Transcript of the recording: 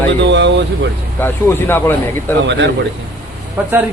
તો આ ઓછી પડશે. કશું ઓછી ના પડે મેગી તરફ. વધારે પડશે. 50.